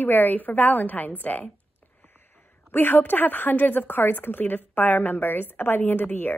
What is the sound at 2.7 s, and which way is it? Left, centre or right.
A woman's voice, left.